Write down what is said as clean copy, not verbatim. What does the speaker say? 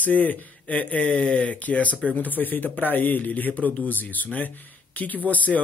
Que essa pergunta foi feita para ele, ele reproduz isso, né? O que que você